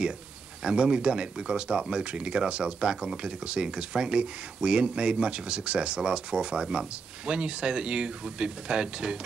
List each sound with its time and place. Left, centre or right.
0.7 s speech: right